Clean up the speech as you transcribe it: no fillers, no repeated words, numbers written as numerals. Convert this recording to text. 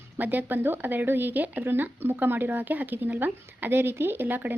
ಮಧ್ಯಕ್ಕೆ ಬಂದು ಅವೆರಡು ಹೀಗೆ ಅದನ್ನ ಮುಖ ಮಾಡಿರೋ ಹಾಗೆ ಹಾಕಿದ್ದೀನಲ್ವ, ಅದೇ ರೀತಿ ಎಲ್ಲ ಕಡೆ.